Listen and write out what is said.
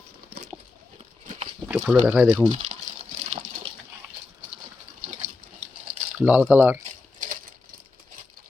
একটু খুলে দেখায় দেখুন, লাল কালার।